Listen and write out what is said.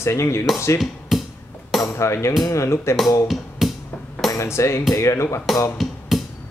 Sẽ nhấn giữ nút Shift, đồng thời nhấn nút Tempo. Màn hình sẽ hiển thị ra nút Add Home.